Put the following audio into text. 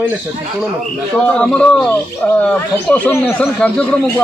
ତ ଆମର focus on ନେସନ୍ କାର୍ଯ୍ୟକ୍ରମକୁ।